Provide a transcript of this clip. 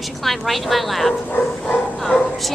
She climbed right in my lap. She